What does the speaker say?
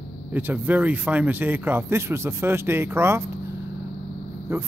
It's a very famous aircraft. This was the first aircraft that